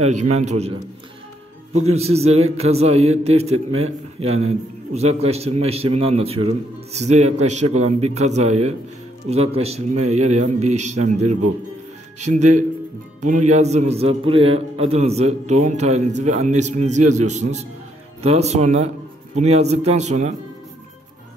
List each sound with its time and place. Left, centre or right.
0.0 s a man's voice: right
2.0 s a man's voice: right